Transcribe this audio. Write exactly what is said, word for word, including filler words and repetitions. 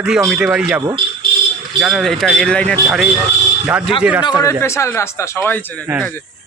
দিয়ে অমিতের বাড়ি যাবো। জানো, এটা রেল লাইনের ধারে ধার দিয়ে যে রাস্তাটা যায়। ঠাকুরনগরের স্পেশাল রাস্তা, সবাই চেনে, ঠিক হ্যাঁ। আছে।